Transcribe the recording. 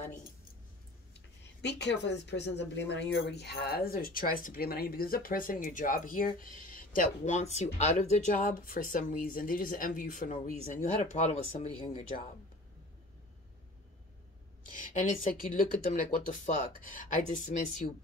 Money. Be careful this person's blame it on you already has or tries to blame it on you, because there's a person in your job here that wants you out of the job for some reason. They just envy you for no reason. You had a problem with somebody here in your job. And it's like you look at them like, what the fuck? I dismiss you.